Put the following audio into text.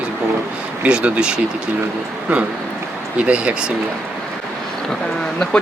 Бо більш до душі такі люди. Ну, йде як сім'я.